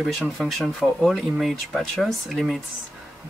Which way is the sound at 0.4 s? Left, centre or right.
Centre.